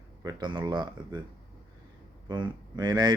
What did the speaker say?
പെട്ടെന്നുള്ള ഇത്. ഇപ്പം മെയിനായിട്ട്.